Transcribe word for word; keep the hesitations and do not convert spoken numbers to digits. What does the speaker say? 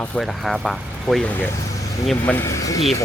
ถ้วยละห้าบาทถ้วยยังเยอะนี่มันทุกทีผม